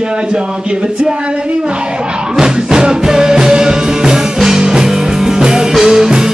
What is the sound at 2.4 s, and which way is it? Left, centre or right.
Music, centre.